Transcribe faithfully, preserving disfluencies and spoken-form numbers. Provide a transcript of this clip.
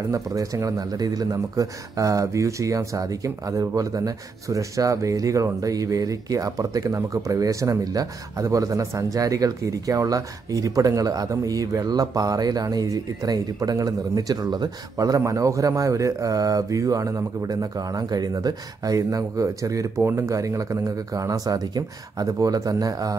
താഴ്ന്ന പ്രദേശങ്ങൾ നല്ല രീതിയിൽ നമുക്ക് വ്യൂ ചെയ്യാൻ സാധിക്കും. അതുപോലെ തന്നെ സുരക്ഷാ വേലികളുണ്ട്. ഈ വേലിക്ക് അപ്പുറത്തേക്ക് നമുക്ക് പ്രവേശനമില്ല. അതുപോലെ തന്നെ സഞ്ചാരികൾക്ക് ഇരിക്കാനുള്ള ഇരിപ്പിടങ്ങൾ, അതും ഈ വെള്ളപ്പാറയിലാണ് ഈ ഇത്തരം ഇരിപ്പിടങ്ങൾ നിർമ്മിച്ചിട്ടുള്ളത്. വളരെ മനോഹരമായ ഒരു വ്യൂ ആണ് നമുക്കിവിടെ നിന്ന് കാണാൻ കഴിയുന്നത്. നമുക്ക് ചെറിയൊരു പോണ്ടും കാര്യങ്ങളൊക്കെ നിങ്ങൾക്ക് കാണാൻ സാധിക്കും. അതുപോലെ തന്നെ.